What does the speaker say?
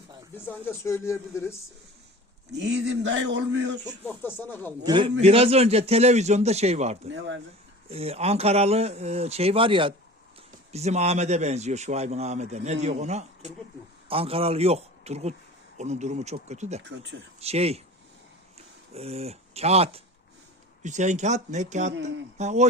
Biz anca söyleyebiliriz. Niyeydim dayı olmuyor. Tutmak da sana kalmış. Biraz önce televizyonda şey vardı. Ne vardı? Ankaralı şey var ya, bizim Ahmet'e benziyor, Şuayb'ın Ahmet'e. Ne diyor ona? Turgut mu? Ankaralı yok. Turgut onun durumu çok kötü de. Kötü. Şey Kağıt. Hüseyin Kağıt ne kağıttı? Ha, o.